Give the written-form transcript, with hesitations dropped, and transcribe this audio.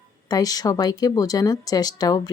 তাই সবাইকে বোঝানোর চেষ্টাও।